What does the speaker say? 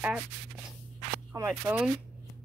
app on my phone.